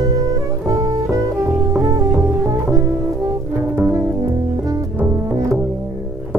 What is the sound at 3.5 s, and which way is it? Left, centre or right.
Music, right.